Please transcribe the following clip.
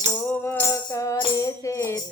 Vow કરે છે.